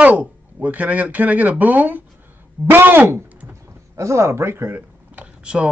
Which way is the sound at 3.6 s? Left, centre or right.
Right.